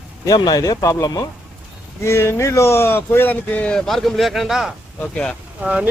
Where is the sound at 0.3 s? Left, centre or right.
Left.